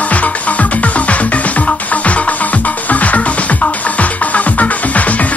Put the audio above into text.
(no speech)